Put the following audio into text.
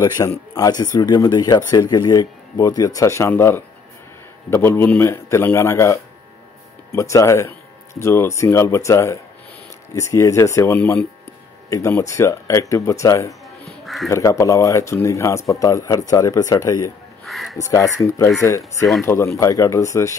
Collection. आज इस video में देखिए आप सेल के लिए एक बहुत ही अच्छा शानदार डबल बुन में तेलंगाना का बच्चा है, जो सिंगाल बच्चा है। इसकी एज है 7 मंथ, एकदम अच्छा एक्टिव बच्चा है, घर का पला हुआ है, चुन्नी घास पत्ता हर चारे पे सेट है ये। इसका आस्किंग प्राइस है 7000। भाई का एड्रेस है।